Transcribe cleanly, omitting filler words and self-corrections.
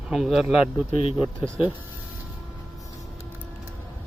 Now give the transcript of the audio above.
হামজার লাড্ডু তৈরি করতেছে।